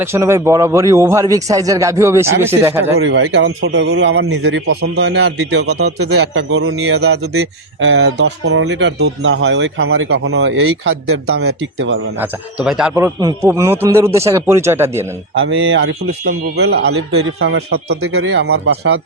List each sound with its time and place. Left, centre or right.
0.0 s speech: centre
3.0 s speech: right
6.0 s a man's voice: right
7.9 s speech: right
12.2 s speech: centre
15.4 s speech: right
16.9 s a man's voice: right
17.4 s speech: right